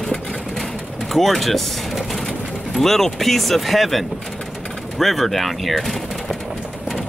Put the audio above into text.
Gorgeous little piece of heaven river down here.